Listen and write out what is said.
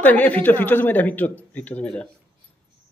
এই ভিতৰত সোমাই দে, ভিতৰত সোমাই দে।